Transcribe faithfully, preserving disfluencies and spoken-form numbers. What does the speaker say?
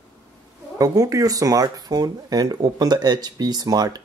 Now go to your smartphone and open the H P Smart.